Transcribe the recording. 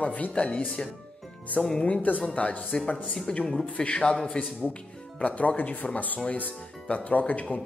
Vitalícia. São muitas vantagens. Você participa de um grupo fechado no Facebook para troca de informações, para troca de conteúdo.